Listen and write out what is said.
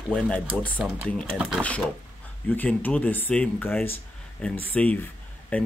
when I bought something at the shop. You can do the same, guys, and save. And